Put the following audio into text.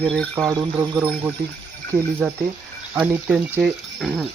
काढून रंगरंगोटी केली जाते आणि त्यांचे.